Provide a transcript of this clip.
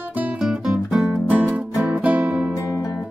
(no speech)